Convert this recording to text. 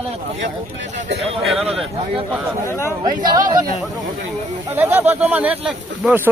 200.